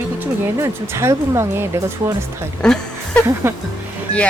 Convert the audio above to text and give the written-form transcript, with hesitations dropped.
그리고 좀 얘는 좀 자유분방해. 내가 좋아하는 스타일이야.